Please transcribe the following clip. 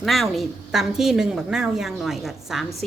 นาวนี่ตำที่หนึ่งบักนาวอย่างหน่อยก็สาม